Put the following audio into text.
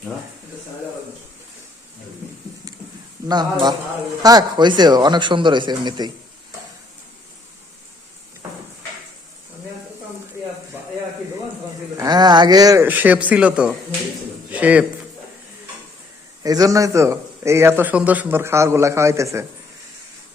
না, বাহ, থাক, হয়েছে, অনেক সুন্দর হয়েছে এমনিতেই। হ্যাঁ, আগে শেপ ছিল তো, শেপ, এই জন্যই তো এই এত সুন্দর সুন্দর খাবারগুলা খাওয়াইতেছে।